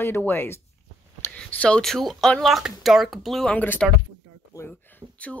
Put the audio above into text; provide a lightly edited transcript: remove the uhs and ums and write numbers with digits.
You the ways. So to unlock dark blue, I'm gonna start off with dark blue. To